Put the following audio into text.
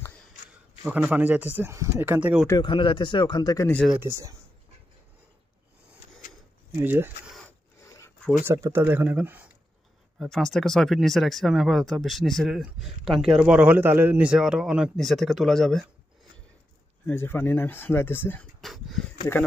ওখানে পানি যাইতেছে, এখান থেকে উঠে ওখানে যাইতেছে, ওখান থেকে নিচে যাইতেছে। এই যে ফুল সেট পাতা দেখুন, এখন 5 থেকে 6 ফিট নিচে রাখছি আমি আপাতত। বেশি নিচে টাঙ্কি আরও বড় হলে তাহলে নিচে আরও অনেক নিচে থেকে তোলা যাবে। এই যে পানি নাম যাইতেছে এখানে।